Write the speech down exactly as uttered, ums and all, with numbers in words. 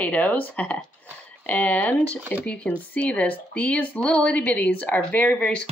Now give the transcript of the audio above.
Potatoes. And if you can see this, these little itty bitties are very, very